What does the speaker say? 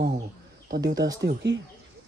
त देउता जस्तै हो कि?